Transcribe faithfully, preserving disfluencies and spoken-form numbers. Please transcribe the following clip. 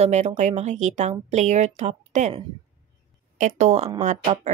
So, meron kayong makikitang player top ten. Ito ang mga top.